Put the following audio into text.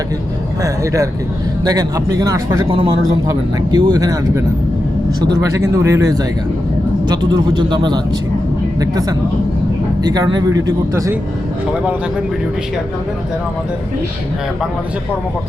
থাকে। হ্যাঁ, এটা আর কি। দেখেন আপনি এখানে আশপাশে কোনো মানুষজন পাবেন না, কেউ এখানে আসবে না। চতুর্পাশে কিন্তু রেলওয়ে জায়গা, যতদূর পর্যন্ত আমরা যাচ্ছি দেখতেছেন। এই কারণে ভিডিওটি করতেছি। সবাই ভালো থাকবেন, ভিডিওটি শেয়ার করবেন যেন আমাদের বাংলাদেশের কর্মকর্তা।